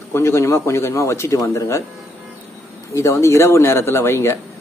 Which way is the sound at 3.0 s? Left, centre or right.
Left.